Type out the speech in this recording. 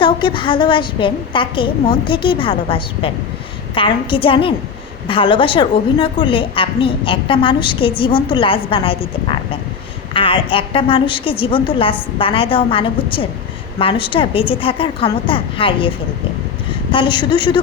কাউকে ভালোবাসবেন তাকে মন থেকেই ভালোবাসবেন। কারণ কি জানেন, ভালোবাসার অভিনয় করলে আপনি একটা মানুষকে জীবন্ত লাশ বানায় দিতে পারবেন। আর একটা মানুষকে জীবন্ত লাশ বানায় দেওয়া মানে বুঝছেন, মানুষটা বেঁচে থাকার ক্ষমতা হারিয়ে ফেলবে। তাহলে শুধু শুধু।